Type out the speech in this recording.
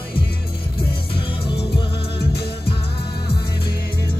There's no wonder I'm in.